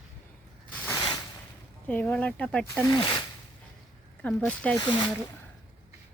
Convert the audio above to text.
ജൈവവളം ഇട്ടാൽ പെട്ടെന്ന് കമ്പോസ്റ്റായിട്ട് മാറും.